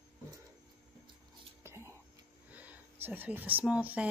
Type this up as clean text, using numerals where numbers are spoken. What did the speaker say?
Okay, so 3 for small things.